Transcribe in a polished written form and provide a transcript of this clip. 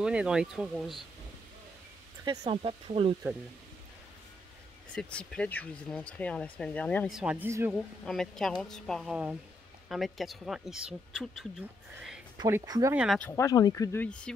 Et dans les tons roses. Très sympa pour l'automne. Ces petits plaids, je vous les ai montrés hein, la semaine dernière. Ils sont à 10 €, 1,40 m par 1,80 m. Ils sont tout tout doux. Pour les couleurs, il y en a trois. J'en ai que deux ici.